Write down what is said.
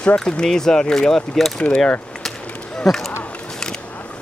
Constructed knees out here. You'll have to guess who they are.